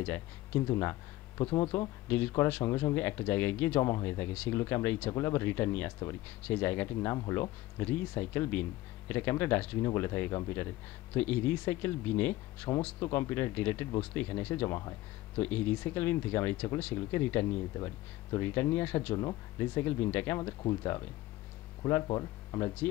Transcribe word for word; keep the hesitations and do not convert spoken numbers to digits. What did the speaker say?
যায়, কিন্তু না, প্রথমত ডিলিট করার সঙ্গে সঙ্গে একটা জায়গায় গিয়ে জমা হয়ে থাকে, সেগুলোকে আমরা ইচ্ছা করলে আবার রিটার্ন নিয়ে আসতে পারি। সেই জায়গাটির নাম হলো রিসাইকেল বিন। এটাকে আমরা ডাস্টবিনও বলে থাকি কম্পিউটারের। তো এই রিসাইকেল বিনে সমস্ত কম্পিউটার রিলেটেড বস্তু এখানে এসে জমা হয়। তো এই রিসাইকেল বিন থেকে আমরা ইচ্ছা করলে সেগুলোকে রিটার্ন নিয়ে যেতে পারি। তো রিটার্ন নিয়ে আসার জন্য রিসাইকেল বিনটাকে আমাদের খুলতে হবে। খোলার পর আমরা যে